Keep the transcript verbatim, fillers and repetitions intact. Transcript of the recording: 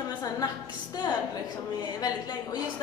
Med sån här nackstöd liksom i väldigt länge. Och just.